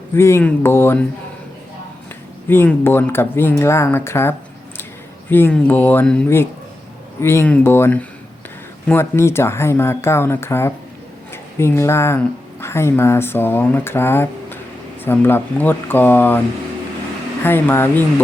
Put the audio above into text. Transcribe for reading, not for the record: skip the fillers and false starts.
วิ่งบน วิ่งบนกับวิ่งล่างนะครับ วิ่งบน วิ่งบน งวดนี้จะให้มา 9 นะครับ วิ่งล่างให้มา 2 นะครับ สำหรับงวดก่อน ให้มาวิ่งบ